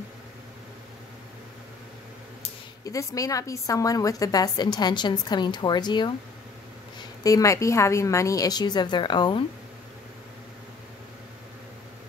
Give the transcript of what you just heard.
This may not be someone with the best intentions coming towards you. They might be having money issues of their own.